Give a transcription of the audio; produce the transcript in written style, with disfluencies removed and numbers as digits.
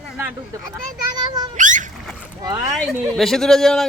না, ডুব দেবো না, ভয় নেই। বেশি দূরে যেও না।